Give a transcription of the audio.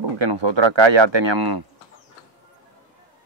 Porque nosotros acá ya teníamos.